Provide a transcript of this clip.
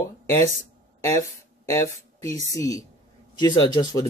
SFFPC. These are just for the